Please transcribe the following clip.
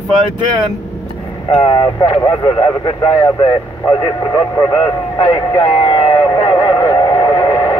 510. 500. Have a good day out there. I just forgot for a minute. Hey, 500.